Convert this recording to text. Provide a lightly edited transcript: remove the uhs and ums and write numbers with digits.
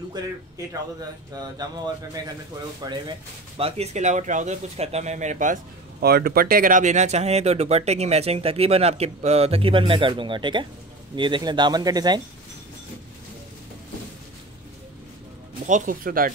Blue colour के trouser जमा और पे मेरे घर में थोड़े बहुत पड़े हुए हैं। बाकी इसके अलावा ट्राउज़र कुछ ख़त्म है मेरे पास। और दुपट्टे अगर आप लेना चाहें तो दुपट्टे की मैचिंग तकरीबन आपके तकरीबन मैं कर दूंगा, ठीक है। ये देख लें दामन का डिज़ाइन, बहुत खूबसूरत।